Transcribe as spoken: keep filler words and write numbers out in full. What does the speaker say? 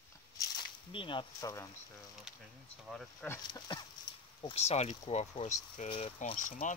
Bine, atâta vreau să vă prezint, să vă arăt că oxalicul a fost consumat.